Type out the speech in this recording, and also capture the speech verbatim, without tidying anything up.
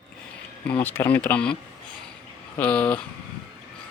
नमस्कार मित्रांनो. अ,